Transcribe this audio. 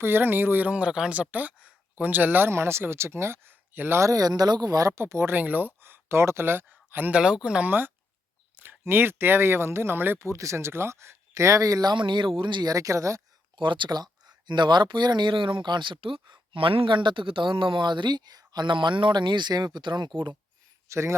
உயரம் நீர் உயரங்கிற கான்செப்டை கொஞ்சம் எல்லோரும் மனசில் வச்சுக்கோங்க. எல்லோரும் எந்த அளவுக்கு வரப்பை போடுறீங்களோ தோட்டத்தில் அந்த அளவுக்கு நம்ம நீர் தேவையை வந்து நம்மளே பூர்த்தி செஞ்சுக்கலாம். தேவையில்லாமல் நீரை உறிஞ்சி இறைக்கிறத குறைச்சிக்கலாம். இந்த வரப்புயர நீர் உயரம் கான்செப்ட்டு மண் கண்டத்துக்கு தகுந்த மாதிரி அந்த மண்ணோட நீர் சேமிப்பு திறன் கூடும். சரிங்களா?